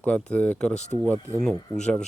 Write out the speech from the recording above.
користувати, ну, вже.